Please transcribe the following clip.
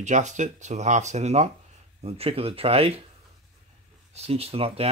Adjust it to the half center knot. And the trick of the trade, cinch the knot down.